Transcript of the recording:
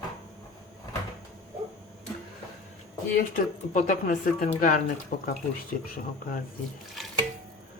I jeszcze potoknę sobie ten garnek po kapuście przy okazji.